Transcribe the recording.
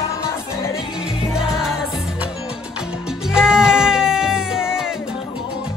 Yeah.